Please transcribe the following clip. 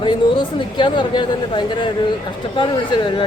ഈ 100 ദിവസം നിൽക്കാന്ന് പറഞ്ഞാൽ തന്നെ ഭയങ്കര ഒരു കഷ്ടപ്പാട് പിടിച്ചൊരു പരിപാടി.